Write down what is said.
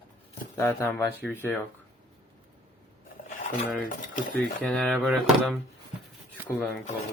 Zaten başka bir şey yok. Bunları kutuyu kenara bırakalım. Şu kullanım kılavuzu.